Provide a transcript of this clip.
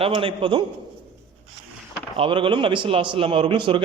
அரவணைப்பதும் அவர்களும் நபி ஸல்லல்லாஹு அலைஹி வஸல்லம் அவர்களும் சொர்க்க.